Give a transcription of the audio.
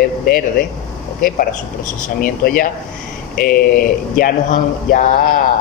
verde, ¿okay?, para su procesamiento allá. Ya.